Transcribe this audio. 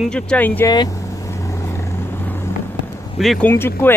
줍자 이제. 우리 공 줍고.